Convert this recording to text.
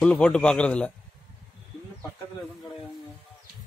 புல் போட்டு பார்க்கறதில்ல. புல்லு பக்கத்தில் எதுவும் கிடையாதுங்க.